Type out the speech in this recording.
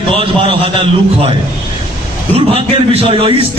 10-12 হাজার লোক হয়। দুর্ভাগ্যের বিষয়, ওই।